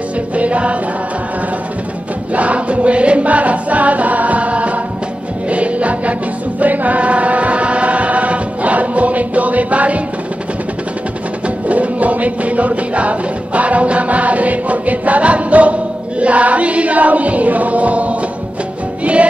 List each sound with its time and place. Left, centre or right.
0.4 s music: right
2.3 s music: right
6.6 s chant: right
11.4 s music: right